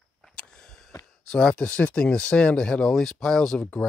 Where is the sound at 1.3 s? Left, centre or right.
Centre.